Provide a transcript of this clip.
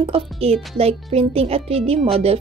Think of it like printing a 3D model.